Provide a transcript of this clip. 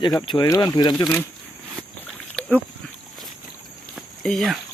จะครับช่วยก็มันผือท่านผู้ชมนี่ อุ๊บ เอีย